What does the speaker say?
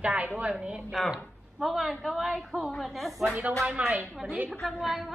จ่ายด้วยวันนี้ อ้าว เมื่อวานก็ไหว้ครูมานะ วันนี้ต้องไหว้ใหม่ วันนี้ก็ต้องไหว้